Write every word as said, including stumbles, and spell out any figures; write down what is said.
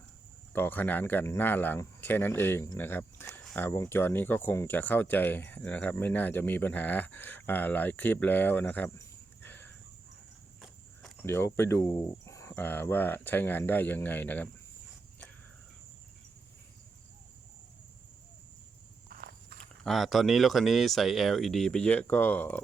ต่อขนานกันหน้าหลังแค่นั้นเองนะครับ วงจรนี้ก็คงจะเข้าใจนะครับ ไม่น่าจะมีปัญหา หลายคลิปแล้วนะครับ เดี๋ยวไปดู ว่าใช้งานได้ยังไงนะครับ อ่าตอนนี้รถคันนี้ใส่ แอล อี ดี ไปเยอะก็